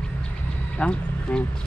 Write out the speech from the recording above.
Đó nè.